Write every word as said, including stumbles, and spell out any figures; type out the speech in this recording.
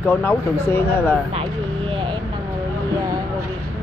Cô nấu thường xuyên hay là? Tại vì em là người người Việt.